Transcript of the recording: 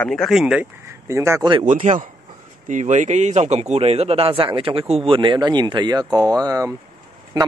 Những các hình đấy thì chúng ta có thể uốn theo. Thì với cái dòng cẩm cù này rất là đa dạng đấy, trong cái khu vườn này em đã nhìn thấy có 5.